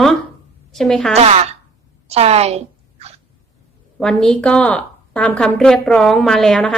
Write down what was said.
ะใช่ไหมคะ จ้ะ ใช่ วันนี้ก็ตามคำเรียกร้องมาแล้วนะคะ